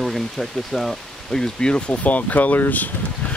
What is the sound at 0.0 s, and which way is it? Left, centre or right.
Speech, centre.